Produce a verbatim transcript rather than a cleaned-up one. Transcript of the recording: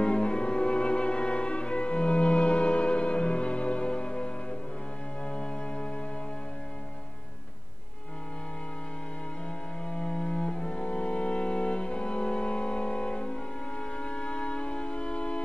(no speech)